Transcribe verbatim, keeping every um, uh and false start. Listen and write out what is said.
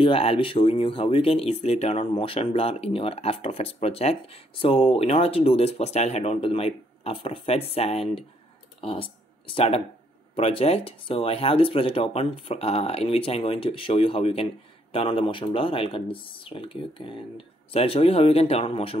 I'll be showing you how you can easily turn on motion blur in your After Effects project. So in order to do this, first I'll head on to my After Effects and uh, start a project. So I have this project open for, uh, in which I'm going to show you how you can turn on the motion blur. I'll cut this real quick, and so I'll show you how you can turn on motion